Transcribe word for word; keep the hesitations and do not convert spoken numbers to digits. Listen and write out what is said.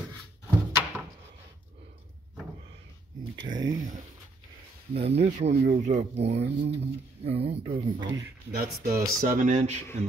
Okay. Now this one goes up one. No, it doesn't. No, that's the seven inch and